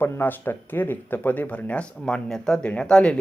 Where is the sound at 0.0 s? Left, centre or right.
Left.